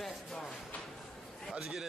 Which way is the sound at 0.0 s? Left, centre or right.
Centre.